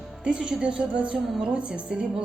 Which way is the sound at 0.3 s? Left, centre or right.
Right.